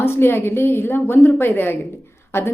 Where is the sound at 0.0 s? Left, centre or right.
Left.